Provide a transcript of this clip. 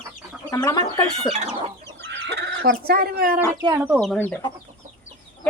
നമ്മളെ മക്കൾസ് കുറച്ചാരും വേറെ എവിടെയൊക്കെയാണ് തോന്നുന്നുണ്ട്.